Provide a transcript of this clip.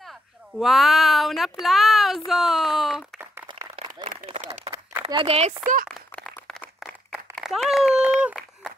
Wow, un applauso! E adesso? Ciao!